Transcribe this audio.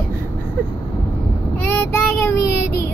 En esta que me digo.